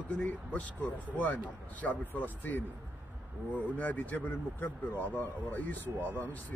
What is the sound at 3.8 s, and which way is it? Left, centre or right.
Speech, left.